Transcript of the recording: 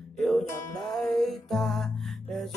Yêu nhầm lấy ta để.